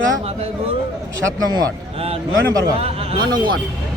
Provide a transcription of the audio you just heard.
7 নং ওয়ার্ড, 9 নম্বর ওয়ার্ড। 9 নং ওয়ার্ড।